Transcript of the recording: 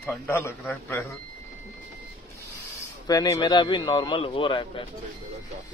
ठंडा लग रहा है पैर। पैर नहीं, मेरा अभी नॉर्मल हो रहा है पैर।